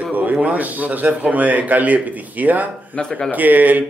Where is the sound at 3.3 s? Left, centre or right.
Right.